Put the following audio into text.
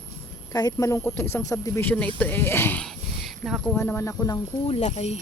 Kahit malungkot yung isang subdivision na ito eh, nakakuha naman ako ng gulay.